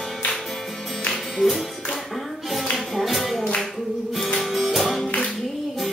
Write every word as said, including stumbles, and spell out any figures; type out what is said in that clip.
いつかあんたが輝くその時が。